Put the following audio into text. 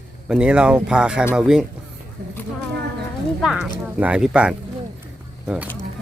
วันนี้เราพาใครมาวิ่ง พี่ป่าน ไหนพี่ป่าน เออ